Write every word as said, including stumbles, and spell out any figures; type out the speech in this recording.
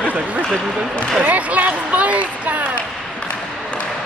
Weź tak, weź tak, weź tak. Weź z boiska!